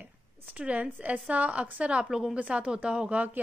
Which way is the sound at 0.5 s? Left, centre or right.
Right.